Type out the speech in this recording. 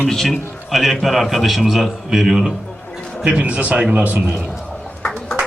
İçin Ali Ekber arkadaşımıza veriyorum. Hepinize saygılar sunuyorum.